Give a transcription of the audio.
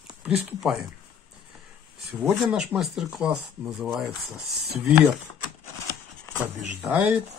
Приступаем. Сегодня наш мастер-класс называется «Свет побеждает.